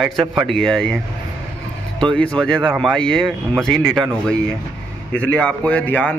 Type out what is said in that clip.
से फट गया है ये, तो इस वजह से हमारी ये मशीन रिटर्न हो गई है। इसलिए आपको ये ध्यान।